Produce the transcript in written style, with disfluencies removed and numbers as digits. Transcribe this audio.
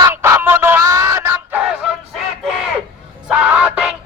Ang pamunuan ng Quezon City sa ating